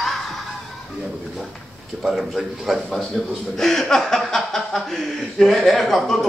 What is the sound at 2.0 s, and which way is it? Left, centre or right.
A man's voice, centre.